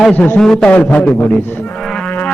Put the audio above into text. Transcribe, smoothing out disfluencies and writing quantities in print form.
છે, શું ઉતાવળ ફાટી પડી છે?